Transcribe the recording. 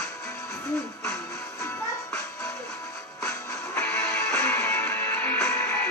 (no speech)